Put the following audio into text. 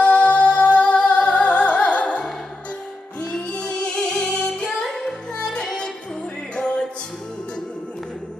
이별가를 불러주리.